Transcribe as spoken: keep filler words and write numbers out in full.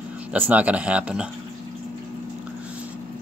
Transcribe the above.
That's not gonna happen.